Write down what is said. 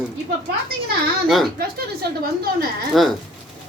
இப்ப பாத்தீங்கன்னா +2 ரிசல்ட் வந்தோடனே.